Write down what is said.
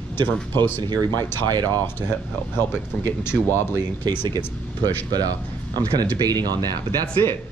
Different posts in here. We might tie it off to help it from getting too wobbly in case it gets pushed, but I'm kind of debating on that. But that's it.